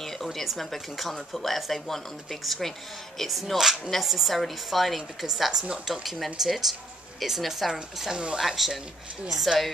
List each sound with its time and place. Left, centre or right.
0.0 s a woman's voice: centre
8.1 s speech: centre
8.4 s a woman's voice: centre